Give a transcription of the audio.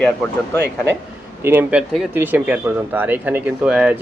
পর্যন্ত, এখানে 3 এম্পিয়ার থেকে 30 এম্পিয়ার পর্যন্ত। আর এখানে কিন্তু